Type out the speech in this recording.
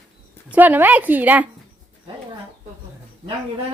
ชวนน่ะแม่ขี่นะ ยังอยู่ใน